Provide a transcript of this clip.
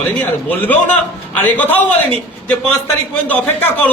বলেনি আর বলবেও না, আর কথাও বলেনি যে 5 তারিখ পর্যন্ত অপেক্ষা করো।